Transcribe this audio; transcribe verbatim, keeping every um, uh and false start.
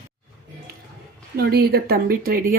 ನೋಡಿ, ಈಗ ತಂಬಿಟ್ಟು ರೆಡಿ.